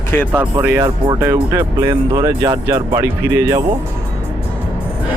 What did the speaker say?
খেয়ে তারপর এয়ারপোর্টে উঠে প্লেন ধরে যার যার বাড়ি ফিরে যাব।